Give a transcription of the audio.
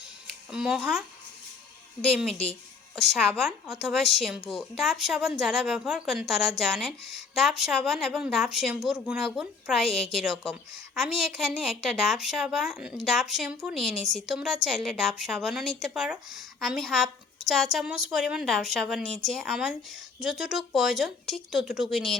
মহা রেমেডি সাবান অথবা শ্যাম্পু। ডাভ সাবান যারা ব্যবহার করেন তারা জানেন ডাভ সাবান এবং ডাভ শ্যাম্পুর গুণাগুণ প্রায় একই রকম। আমি এখানে একটা ডাভ শ্যাম্পু নিয়ে নিয়েছি, তোমরা চাইলে ডাভ সাবানও নিতে পারো। আমি হাফ চা চামচ পরিমাণ ডাভ সাবান নিয়েছি, আমার যতটুকু প্রয়োজন ঠিক ততটুকুই নিয়ে।